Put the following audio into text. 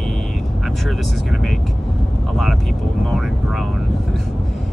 I'm sure this is going to make a lot of people moan and groan.